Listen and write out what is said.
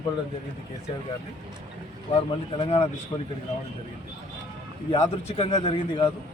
జరిగింది కేసీఆర్ గారిని. వారు మళ్ళీ తెలంగాణ తీసుకొని ఇక్కడికి రావడం జరిగింది. ఇది యాదృచ్ఛికంగా జరిగింది కాదు.